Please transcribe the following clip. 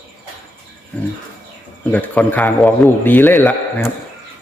มันก็ค่อนข้างออกลูกดีเลยละนะครับ